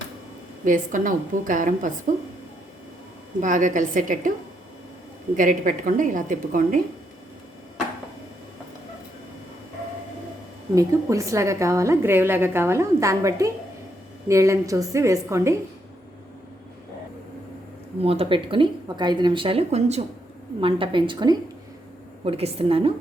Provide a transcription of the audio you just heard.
వేసుకున్న ఉప్పు, కారం, పసుపు బాగా కలిసేటట్టు గరిటె పెట్టకుండా ఇలా తిప్పుకోండి. మీకు పులుసులాగా కావాలా, గ్రేవీలాగా కావాలా దాన్ని బట్టి నీళ్ళని చూసి వేసుకోండి. మూత పెట్టుకుని ఒక 5 నిమిషాలు కొంచెం మంట పెంచుకొని ఉడికిస్తున్నాను.